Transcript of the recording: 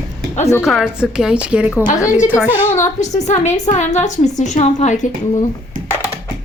Yok artık ya, hiç gerek olmayan bir Az önce de taş. sana onu atmıştım. Sen benim sayemde açmışsın. Şu an fark ettim bunu.